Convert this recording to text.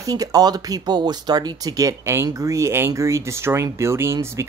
I think all the people were starting to get angry, destroying buildings.